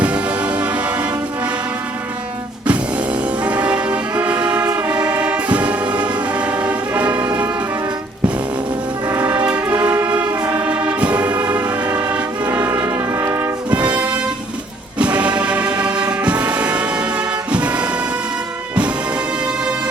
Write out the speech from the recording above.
(no speech)